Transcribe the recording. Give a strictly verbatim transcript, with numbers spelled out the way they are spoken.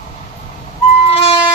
(no speech)